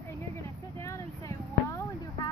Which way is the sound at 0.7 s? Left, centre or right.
Centre.